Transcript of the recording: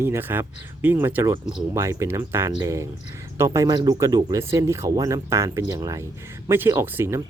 นี่นะครับ วิ่งมาจรดหูใบเป็นน้ำตาลแดง ต่อไปมาดูกระดูกและเส้นที่เขาว่าน้ำตาลเป็นอย่างไร ไม่ใช่ออกสีน้ำ